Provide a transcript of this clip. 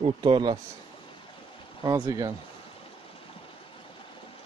Úttorlasz. Az igen.